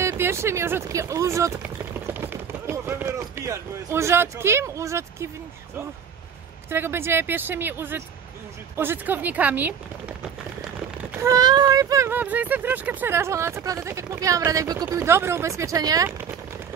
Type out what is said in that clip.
Pierwszymi Możemy rozbijać, bo jest którego będziemy pierwszymi użytkownikami. Oj, powiem wam, że jestem troszkę przerażona. Co prawda, tak jak mówiłam, Radek wykupił dobre ubezpieczenie.